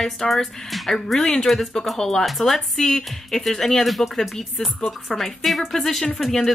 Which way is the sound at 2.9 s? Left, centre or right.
Centre.